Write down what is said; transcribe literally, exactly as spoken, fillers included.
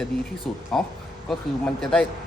จะดีที่สุดเนาะก็คือมันจะได้